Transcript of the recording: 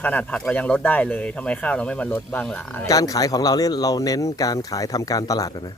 ขนาดผักเรายังลดได้เลยทำไมข้าวเราไม่มาลดบ้างล่ะอะไร การขายของเราเนี่ยเราเน้นการขายทำการตลาดแบบไหน